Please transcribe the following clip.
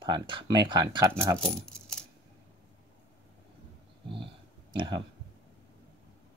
ผ่านไม่ผ่านคัดนะครับผม นะครับ